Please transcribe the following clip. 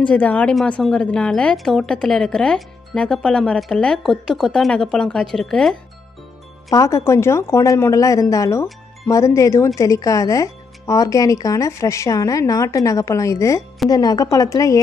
இது ஆடி மாதங்கிறதுனால தோட்டத்தில் இருக்கிற நகப்பழ மரத்தில் கொத்து கொத்தாக நகப்பழம் காய்ச்சிருக்கு. பார்க்க கொஞ்சம் கோணல் மோடலாக இருந்தாலும் மருந்து எதுவும் தெளிக்காத ஆர்கானிக்கான ஃப்ரெஷ்ஷான நாட்டு நகப்பழம் இது. இந்த நகப்பழத்தில்.